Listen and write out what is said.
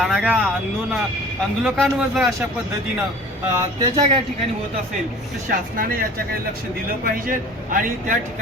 जाणाऱ्या आंदोलकांवर जर अशा पद्धतीनं अत्याचार या ठिकाणी होत असेल तर शासनाने याच्याकडे लक्ष दिलं पाहिजे आणि त्या ठिकाणी.